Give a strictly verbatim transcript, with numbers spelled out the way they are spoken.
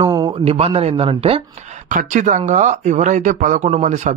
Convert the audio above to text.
నిబంధన ఏంటంటే ఖచ్చితంగా ఎవరైతే పదకొండు మంది సభ్యులు.